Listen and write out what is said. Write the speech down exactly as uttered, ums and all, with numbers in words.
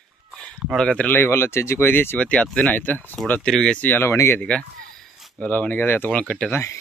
ನೋಡಕತ್ತಿರಲ್ಲ, ಇವೆಲ್ಲ ಚಜ್ಜಿ ಕೊಯ್ದು ಇವತ್ತಿ ಹತ್ತು ದಿನ ಆಯ್ತು. ಸೂಡ ತಿರುಗಿಸಿ ಎಲ್ಲ ಒಣಗ್ಯದ ಈಗ. ಇವೆಲ್ಲ ಒಣಗ್ಯದ, ಎತ್ಕೊಂಡು ಕಟ್ಟ್ಯದ.